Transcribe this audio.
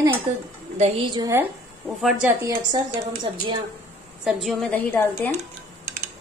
नहीं तो दही जो है वो फट जाती है अक्सर जब हम सब्जियों में दही डालते हैं।